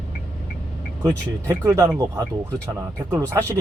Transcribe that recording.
그렇지. 댓글 다는 거 봐도 그렇잖아. 댓글로 사실.